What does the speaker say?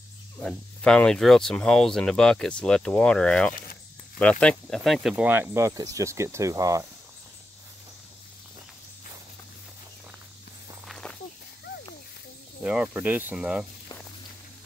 I finally drilled some holes in the buckets to let the water out. But I think the black buckets just get too hot. They are producing though.